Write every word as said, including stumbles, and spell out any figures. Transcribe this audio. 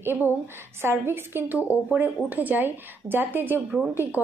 এবং সার্ভিক্স কিন্তু ওপরে উঠে যায়, যাতে যে ভ্রূণটি।